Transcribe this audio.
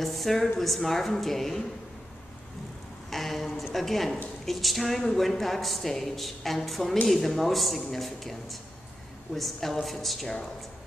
The third was Marvin Gaye. And again, each time we went backstage, and for me the most significant was Ella Fitzgerald.